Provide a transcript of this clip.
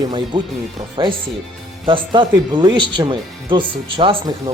Майбутньої професії та стати ближчими до сучасних.